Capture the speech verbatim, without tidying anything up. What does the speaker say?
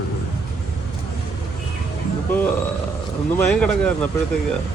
ഇപ്പോൾ ഒന്ന് മയം കിടക്കായിരുന്നു അപ്പോഴത്തേക്ക്.